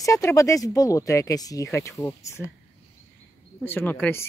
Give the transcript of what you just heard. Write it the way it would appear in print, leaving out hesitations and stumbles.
Треба десь в болото якесь їхати, хлопці. Ну, все одно красиво.